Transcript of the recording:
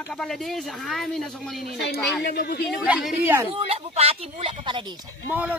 Kepala desa hami na songon ini. Mulak bupati, mulak kepala desa. Molo